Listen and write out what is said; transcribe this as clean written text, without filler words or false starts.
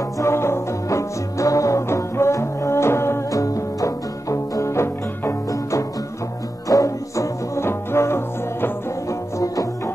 Very simple process takes you.